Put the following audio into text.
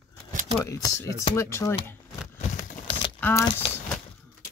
But it's literally, it's ice.